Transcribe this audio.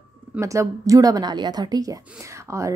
मतलब जूड़ा बना लिया था, ठीक है। और।